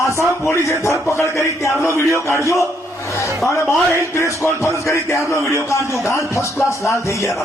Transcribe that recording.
આસામ પોલીસે ધરપકડ કરી ત્યારનો વિડીયો કાઢજો અને બહાર આવીને પ્રેસ કોન્ફરન્સ કરી ત્યારનો વિડીયો કાઢજો. ગાલ ફર્સ્ટ ક્લાસ લાલ થઈ ગયા.